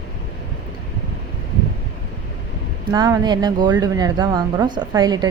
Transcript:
நான் வந்து என்ன கோல்டு வின்னர் தான் வாங்குகிறோம். 5 லிட்டர்.